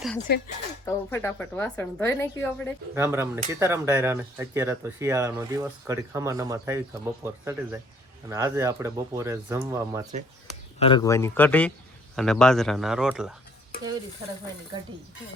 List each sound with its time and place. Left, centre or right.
0.3 s speech: left
0.9 s a woman's voice: centre
2.9 s speech: centre
10.8 s a woman's voice: centre